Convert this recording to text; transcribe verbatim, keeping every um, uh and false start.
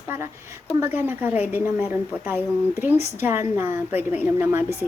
Para kumbaga naka-ready na meron po tayong drinks dyan na pwede mainom ng mga bisita.